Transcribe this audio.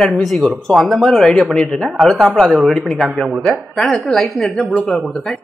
Music வரும். So அந்த மாதிரி ஒரு ஐடியா பண்ணிட்டு இருக்கேன். அடுத்தாப்புல அதை ஒரு ரெடி பண்ணி காமிக்கிறேன் உங்களுக்கு. பேனலுக்கு லைட் எடுத்து ப்ளூ கலர் கொடுத்துருக்கேன்.